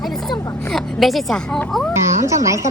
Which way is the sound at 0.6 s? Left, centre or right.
Centre.